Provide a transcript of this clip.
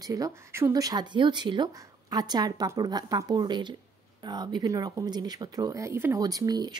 ছিল, সুন্দর সাজিয়েও ছিল। আচার, পাঁপড়ের বিভিন্ন রকমের জিনিসপত্র, ইভেন হজমি।